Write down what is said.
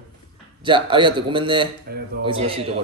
じゃあ、ありがとう。ごめんね。ありがとう。お忙しいところ。